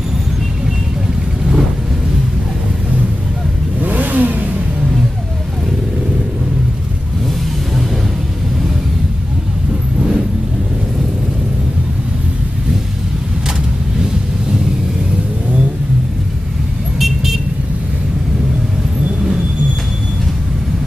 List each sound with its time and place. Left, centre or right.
3.8 s vehicle: right
9.9 s vehicle: centre
17.0 s vehicle: centre